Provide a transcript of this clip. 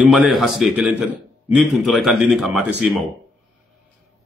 Ni Malien ye hasidi ye, kelen tɛ dɛ. N'i tun tora i ka ligne kan, maa tɛ s'i ma o.